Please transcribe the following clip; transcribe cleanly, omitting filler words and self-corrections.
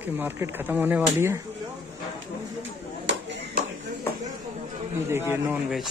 कि मार्केट ख़त्म होने वाली है। ये देखिए नॉन वेज।